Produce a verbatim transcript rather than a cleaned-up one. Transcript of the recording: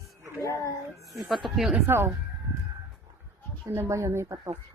Yes. May patok yung isa, oh. Sino ba yun? May patok.